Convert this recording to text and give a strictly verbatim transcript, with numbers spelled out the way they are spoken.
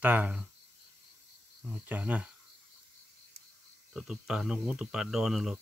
Ta nó chả nè tụ tụ bà nó cũng tụ bà đo nó.